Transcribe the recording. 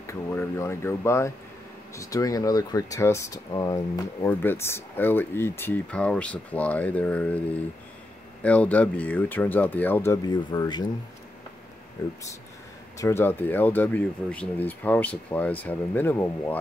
Or whatever you want to go by. Just doing another quick test on Aurbits LET power supply. They're the LW. Turns out the LW version. Oops. Turns out the LW version of these power supplies have a minimum